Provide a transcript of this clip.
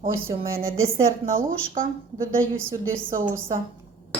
Ось у мене десертна ложка, додаю сюди соуса.